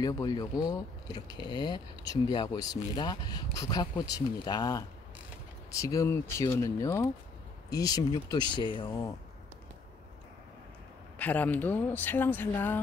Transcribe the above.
올려보려고 이렇게 준비하고 있습니다. 국화꽃입니다. 지금 기온은요 26도씨예요. 바람도 살랑살랑.